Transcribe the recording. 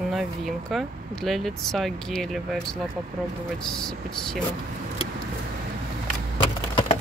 Новинка для лица гелевая. Взяла попробовать с апельсином.